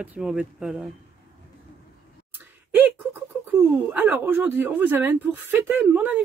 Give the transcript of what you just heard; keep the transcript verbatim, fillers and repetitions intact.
Tu m'embêtes pas là. Et coucou coucou. Alors aujourd'hui, on vous amène pour fêter mon anniversaire.